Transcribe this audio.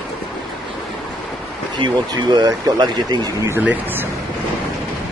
If you want to got luggage and things, you can use the lifts.